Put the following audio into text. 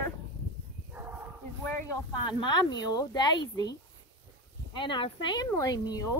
Is where you'll find my mule, Daisy, and our family mule.